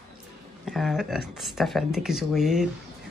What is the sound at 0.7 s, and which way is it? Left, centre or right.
Speech, centre.